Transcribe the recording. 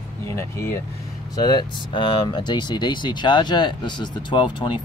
Unit here. So that's a DC-DC charger. This is the 1224.